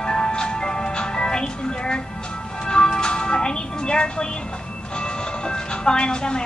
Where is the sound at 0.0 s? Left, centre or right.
Centre.